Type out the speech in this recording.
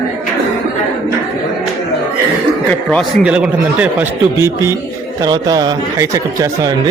ఇక్కడ processing ఎలాగుంటుందంటే first BP, తర్వాత high checkup చేస్తున్నారండి.